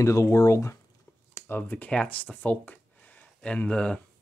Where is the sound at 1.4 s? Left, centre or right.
Left.